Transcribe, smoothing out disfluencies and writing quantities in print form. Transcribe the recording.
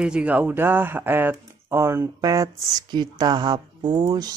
Jika udah add on page kita hapus.